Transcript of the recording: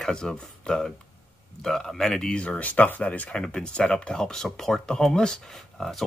Because of the amenities or stuff that has kind of been set up to help support the homeless. So